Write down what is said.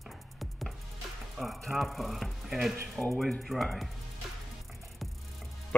Top edge always dry.